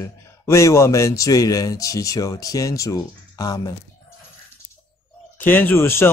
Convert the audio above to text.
为我们罪人祈求天主。阿门。天主圣。